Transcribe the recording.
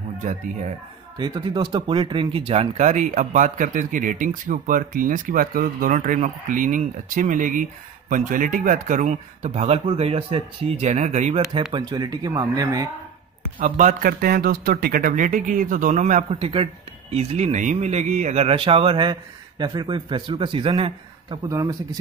पहुंच जाती है। तो ये तो थी दोस्तों पूरी ट्रेन की जानकारी। अब बात करते हैं इसकी रेटिंग्स के ऊपर। क्लीननेस की बात करूँ तो दोनों ट्रेन में आपको क्लीनिंग अच्छी मिलेगी। पंचुअलिटी की बात करूँ तो भागलपुर गरीब रथ से अच्छी जयनगर गरीब रथ है पंचुअलिटी के मामले में। अब बात करते हैं दोस्तों टिकटेबिलिटी की, तो दोनों में आपको टिकट ईजिली नहीं मिलेगी। अगर रश our है या फिर कोई फेस्टिवल का सीज़न है तो आपको दोनों में से किसी